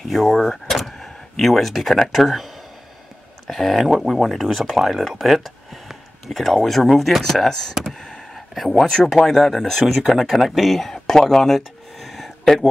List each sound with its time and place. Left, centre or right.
0.0 s speech: centre
0.4 s vehicle: centre
1.4 s speech: centre
7.4 s speech: centre
7.8 s a sound: centre
8.4 s speech: centre